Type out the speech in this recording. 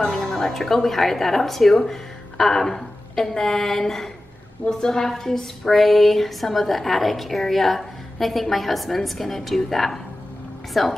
Plumbing and electrical, we hired that out too. And then we'll still have to spray some of the attic area, and I think my husband's gonna do that. So.